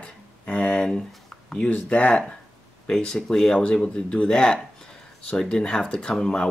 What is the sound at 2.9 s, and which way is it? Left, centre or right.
Speech, centre.